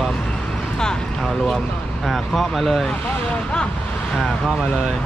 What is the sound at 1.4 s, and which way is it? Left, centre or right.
Speech, centre.